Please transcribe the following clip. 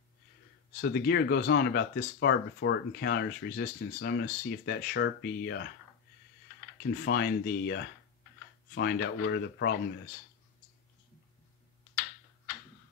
So the gear goes on about this far before it encounters resistance, and I'm going to see if that Sharpie can find out where the problem is.